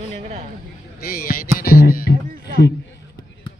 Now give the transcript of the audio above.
10-6.